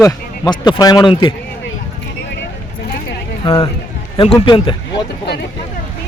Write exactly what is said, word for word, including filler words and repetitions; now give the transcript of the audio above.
ಮಸ್ತ್ ಫ್ರೈ ಮಾಡುವಂತಿ. ಹಾಂ, ಹೆಂಗೆ ಗುಂಪಿ ಅಂತೆ?